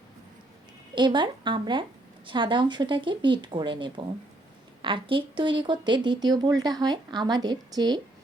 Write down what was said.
এবার আমরা সাদা অংশটাকে বিট করে নেব। আর কেক তৈরি করতে দ্বিতীয় ভুলটা হয় আমাদের যে।